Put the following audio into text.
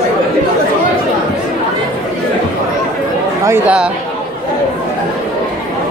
Are you there?